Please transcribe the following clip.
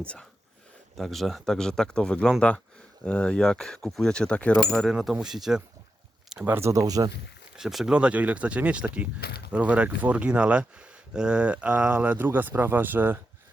Także tak to wygląda. Jak kupujecie takie rowery, no to musicie bardzo dobrze się przyglądać, o ile chcecie mieć taki rowerek w oryginale. Ale druga sprawa, że